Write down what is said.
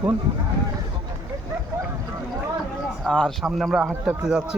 আর সামনে আমরা হাঁটতে হাঁটতে যাচ্ছি।